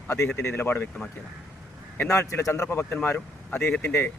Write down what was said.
അദ്ദേഹത്തിന്റെ നിലപാട് വ്യക്തമാക്കിയതാണ്. എന്നാൽ ചില ചന്ദ്രപ്പ ഭക്തന്മാരും അദ്ദേഹത്തിന്റെ